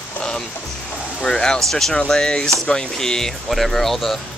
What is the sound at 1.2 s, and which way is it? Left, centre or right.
Speech, centre.